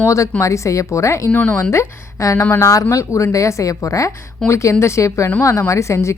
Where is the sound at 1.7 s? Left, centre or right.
Left.